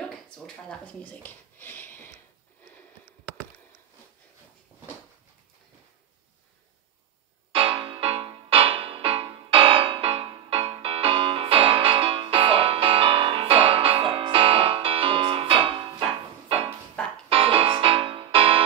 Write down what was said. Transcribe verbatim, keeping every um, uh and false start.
So we'll try that with music. Forward, forward, forward, flex, front, close, front, back, front, back, close.